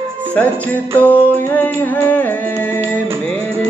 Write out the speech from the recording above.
सच तो यही है मेरे।